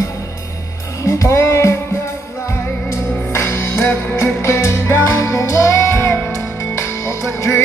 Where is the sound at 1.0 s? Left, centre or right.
Left.